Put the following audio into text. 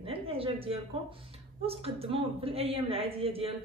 الإعجاب ديالكم وتقدموه في الأيام العادية ديالكم.